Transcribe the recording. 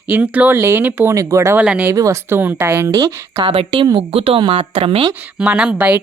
ఇంట్లో లేనిపోని గొడవలు అనేవి వస్తూ ఉంటాయండి. కాబట్టి ముగ్గుతో మాత్రమే మనం బయట.